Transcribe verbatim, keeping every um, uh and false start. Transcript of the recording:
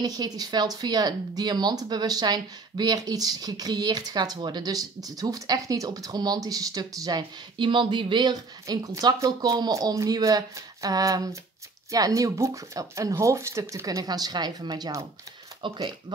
Energetisch veld via diamantenbewustzijn weer iets gecreëerd gaat worden. Dus het hoeft echt niet op het romantische stuk te zijn. Iemand die weer in contact wil komen om nieuwe, um, ja, een nieuw boek, een hoofdstuk te kunnen gaan schrijven met jou. Oké.